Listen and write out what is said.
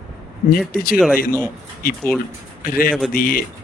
ഞെട്ടിച്ചു കളയുന്നു ഇപ്പോൾ രേവതിയെ.